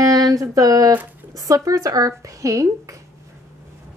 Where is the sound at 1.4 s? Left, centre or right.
Right.